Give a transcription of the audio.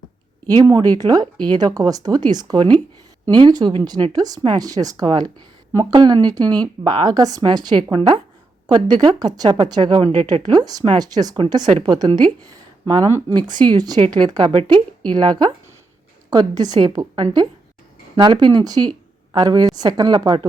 ఈ మూడిట్లో ఏదో ఒక వస్తువు తీసుకొని నేను చూపించినట్టు స్మాష్ చేసుకోవాలి. ముక్కలన్నింటిని బాగా స్మాష్ చేయకుండా కొద్దిగా కచ్చా పచ్చాగా ఉండేటట్లు స్మాష్ చేసుకుంటే సరిపోతుంది. మనం మిక్సీ యూజ్ చేయట్లేదు కాబట్టి ఇలాగా కొద్దిసేపు అంటే 40 నుంచి 60 సెకండ్ల పాటు.